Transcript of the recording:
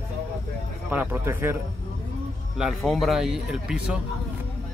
Para proteger la alfombra y el piso.